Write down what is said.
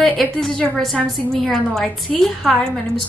If this is your first time seeing me here on the YT, hi, my name is